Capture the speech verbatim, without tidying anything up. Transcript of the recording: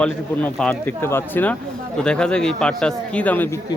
কোয়ালিটিপূর্ণ পাট দেখতে পাচ্ছি না। তো দেখা যাক এই পাটটা কী দামে বিক্রি।